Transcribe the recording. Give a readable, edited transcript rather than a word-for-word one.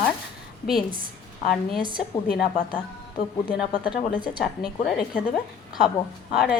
আর beans, আর নিয়ে এসছে পুদিনা পাতা। তো পুদিনা পাতাটা বলেছে চাটনি করে রেখে দেবে, খাবো। আর।